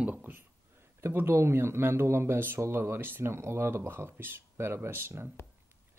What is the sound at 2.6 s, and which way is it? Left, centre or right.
Speech, right.